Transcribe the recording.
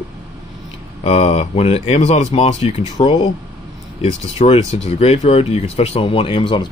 When an Amazoness monster you control is destroyed and sent to the graveyard, you can special summon one Amazoness